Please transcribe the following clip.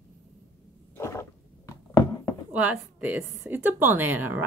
What's this? It's a banana, right?